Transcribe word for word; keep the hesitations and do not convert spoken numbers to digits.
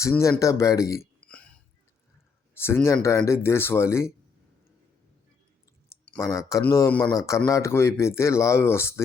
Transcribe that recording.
Syngenta Byadgi. Syngenta అంటే దేశవాళీ. మన కర్నూ మన కర్ణాటక వైపు అయితే లావు వస్తుంది.